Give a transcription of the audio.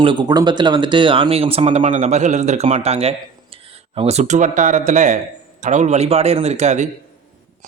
உங்களுக்கு குடும்பத்தில் வந்துட்டு ஆன்மீகம் சம்பந்தமான நபர்கள் இருந்திருக்க மாட்டாங்க. அவங்க சுற்று வட்டாரத்தில் கடவுள் வழிபாடே இருந்திருக்காது.